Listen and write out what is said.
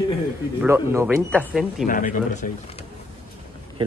Bro, 90 céntimos. Nah, me compro 6.